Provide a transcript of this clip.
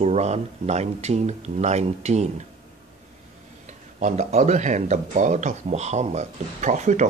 Quran 19:19. On the other hand, the birth of Muhammad, the Prophet of